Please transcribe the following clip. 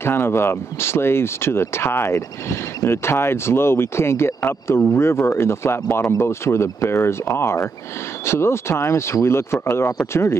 Kind of slaves to the tide. And the tide's low, we can't get up the river in the flat bottom boats to where the bears are. So those times we look for other opportunities.